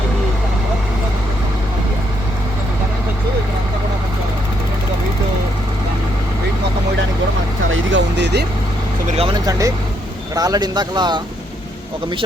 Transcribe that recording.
ఇది చాలా పవర్ఫుల్గా పనిచేస్తుంది మనకి. సో మీరు గమనించవచ్చు, ఇక్కడ అంతా కూడా కొంచెం డిఫరెంట్గా వెయిట్ మొత్తం మోయడానికి కూడా మనకి చాలా ఇదిగా ఉంది ఇది. సో మీరు గమనించండి, ఇక్కడ ఆల్రెడీ ఇందాకలా ఒక మిషన్.